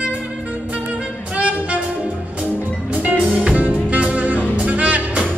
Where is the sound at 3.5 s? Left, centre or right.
Right.